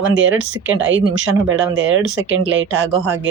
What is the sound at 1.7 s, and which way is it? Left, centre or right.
Speech, right.